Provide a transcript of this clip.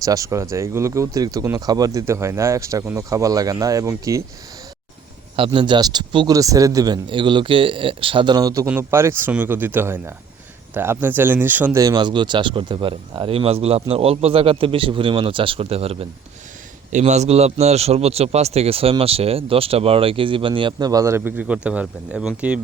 চাষ করা যায়। এগুলোকে অতিরিক্ত কোনো খাবার দিতে হয় না, এক্সট্রা কোনো খাবার লাগে না, এবং কি আপনি জাস্ট পুকুরে ছেড়ে দিবেন। এগুলোকে সাধারণত কোনো পারিশ্রমিকও দিতে হয় না। তাই আপনি চাইলে নিঃসন্দেহে এই মাছগুলো চাষ করতে পারেন। আর এই মাছগুলো আপনার অল্প জায়গাতে বেশি পরিমাণও চাষ করতে পারবেন। এই মাছগুলো আপনার সর্বোচ্চ 5 থেকে 6 মাসে 10টা 12টা কেজি বানিয়ে আপনি বাজারে বিক্রি করতে পারবেন। এবং কি।